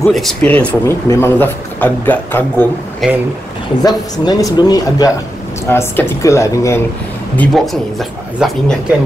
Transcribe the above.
Good experience for me. Memang Zaf agak kagum and Zaf sebenarnya sebelum ni agak skeptical lah dengan D-Box ni. Zaf ingatkan.